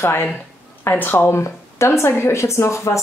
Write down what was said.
Rein. Ein Traum. Dann zeige ich euch jetzt noch, was